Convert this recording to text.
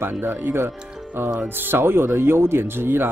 版的一个少有的优点之一啦。